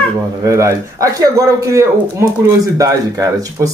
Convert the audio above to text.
Mano, é verdade. Aqui agora eu queria uma curiosidade, cara. Tipo